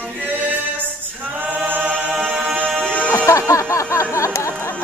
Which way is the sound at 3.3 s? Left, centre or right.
Left.